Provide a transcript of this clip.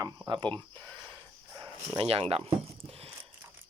ำครับผม ไม้ยางดำ